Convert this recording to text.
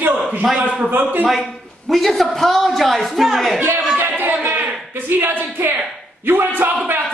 Do it? Because you guys provoked him? Mike, we just apologized to him. Yeah, but that didn't matter, because he doesn't care. You want to talk about